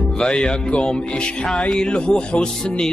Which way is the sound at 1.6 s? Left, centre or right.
Left.